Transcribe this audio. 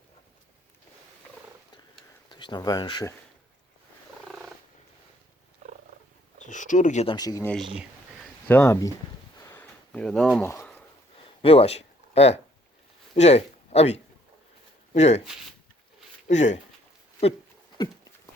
Coś tam węszy. Szczur gdzie tam się gnieździ? Co Abi? Nie wiadomo. Wyłaź. Gdzie? Abi. Gdzie? Gdzie?